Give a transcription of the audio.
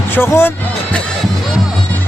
Şoxun.